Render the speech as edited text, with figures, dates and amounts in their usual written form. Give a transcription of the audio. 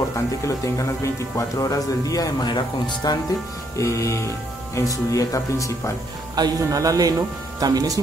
Importante que lo tengan las 24 horas del día de manera constante en su dieta principal. Adicional al heno, también es